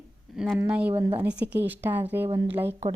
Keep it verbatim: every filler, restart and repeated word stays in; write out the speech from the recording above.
ನನ್ನ ಈ ಒಂದು ಅನಿಸಿಕೆ ಇಷ್ಟ ಆದರೆ ಒಂದು ಲೈಕ್ ಕೊಡಿ.